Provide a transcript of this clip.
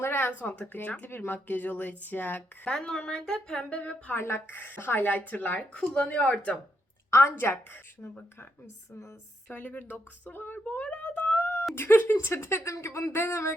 Bunları en son takacağım. Renkli bir makyaj olacak. Ben normalde pembe ve parlak highlighterlar kullanıyordum. Ancak şuna bakar mısınız? Şöyle bir dokusu var bu arada. Görünce dedim ki bunu denemek.